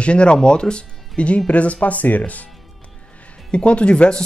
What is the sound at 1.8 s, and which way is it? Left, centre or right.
Speech, left.